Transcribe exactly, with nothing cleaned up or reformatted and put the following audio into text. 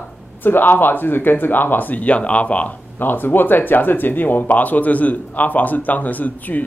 这个阿尔法其实跟这个阿尔法是一样的阿尔法，然后只不过在假设检定，我们把它说这是阿尔法是当成是距。